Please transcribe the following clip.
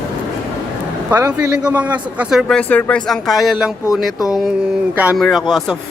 Parang feeling ko, mga ka-surprise surprise, ang kaya lang po nitong camera ko as of